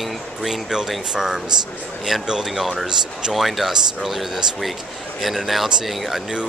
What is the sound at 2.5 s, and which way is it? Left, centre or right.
Speech, centre.